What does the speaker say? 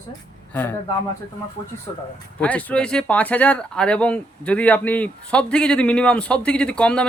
হ্যাঁ। এটার দাম আছে তোমার 2500 টাকা। হাইয়েস্ট রয়েছে 5000। আর এবং যদি আপনি সব থেকে যদি মিনিমাম, সব থেকে যদি কম দামে।